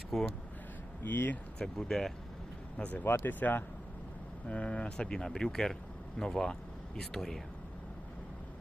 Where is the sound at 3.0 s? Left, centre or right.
Left.